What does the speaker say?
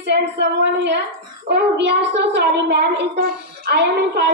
Send someone here? Oh, we are so sorry, ma'am. I am informed.